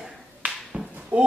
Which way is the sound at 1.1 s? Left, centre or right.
Right.